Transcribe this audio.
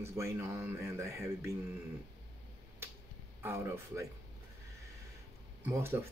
Going on, and I have been out of like most of